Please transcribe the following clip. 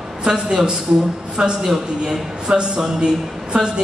First day of school, first day of the year, first Sunday, first day.